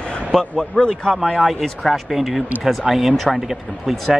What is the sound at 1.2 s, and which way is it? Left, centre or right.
Speech, centre.